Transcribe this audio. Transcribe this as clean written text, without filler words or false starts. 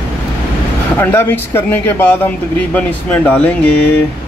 अंडा मिक्स करने के बाद हम तकरीबन इसमें डालेंगे।